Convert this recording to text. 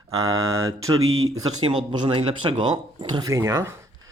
Czyli zaczniemy od może najlepszego trafienia.